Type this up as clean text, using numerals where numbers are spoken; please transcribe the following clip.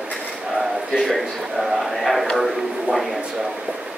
district, and I haven't heard who won yet, so.